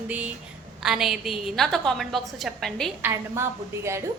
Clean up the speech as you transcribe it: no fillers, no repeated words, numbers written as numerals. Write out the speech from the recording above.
అనేది నాతో కామెంట్ బాక్స్లో చెప్పండి. అండ్ మా బుడ్డిగాడు.